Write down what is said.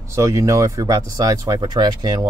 So you know if you're about to sideswipe a trash can.